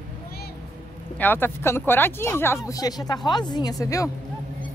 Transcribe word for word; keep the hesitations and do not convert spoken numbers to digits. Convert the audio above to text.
Ela tá ficando coradinha já, as bochechas tá rosinha, você viu?